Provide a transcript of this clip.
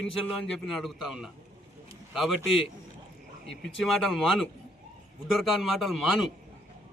పెన్షన్లు అని చెప్పి నేను అడుగుతా ఉన్నా. కాబట్టి ఈ పిచ్చి మాటలు మాను, బుడ్డర్ఖాన్ మాటలు మాను.